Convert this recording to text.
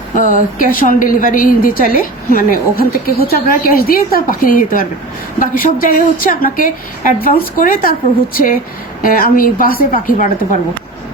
Cash on delivery নিতে চাইলে মানে ওখান থেকে হচ্ছে আপনারা ক্যাশ দিয়ে তার পাখি নিয়ে যেতে পারবেন। বাকি সব জায়গায় হচ্ছে আপনাকে অ্যাডভান্স করে তারপর হচ্ছে আমি বাসে পাখি পাঠাতে পারবো।